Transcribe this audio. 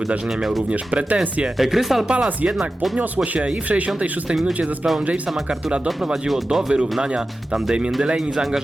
Wydarzenia miał również pretensje. Crystal Palace jednak podniosło się i w 66 minucie ze sprawą Jamesa MacArthur'a doprowadziło do wyrównania. Tam Damien Delaney zaangażował